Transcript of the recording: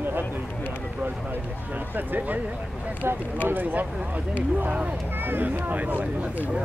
That's it, yeah.